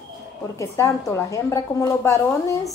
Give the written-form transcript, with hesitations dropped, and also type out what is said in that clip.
Porque tanto las hembras como los varones.